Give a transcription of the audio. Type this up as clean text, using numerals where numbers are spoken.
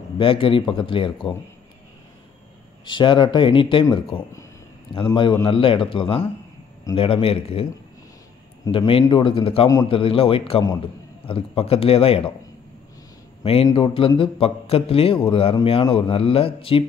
Bakery பக்கத்துலேயே இருக்கும். Share auto any time இருக்கும். அந்த மாதிரி ஒரு நல்ல இடத்துல தான் இந்த இடமே இருக்குது. இந்த மெயின் ரோடுக்கு இந்த காம்பவுண்ட் தெரியுதுங்களா, ஒயிட் காம்பவுண்டு, அதுக்கு பக்கத்துலேயே தான் இடம். மெயின் ரோட்லேருந்து பக்கத்துலேயே ஒரு அருமையான ஒரு நல்ல சீப்.